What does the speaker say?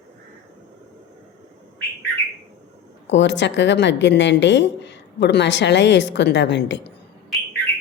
కూర చక్కగా మగ్గిందండి. ఇప్పుడు మసాలా వేసుకుందామండి.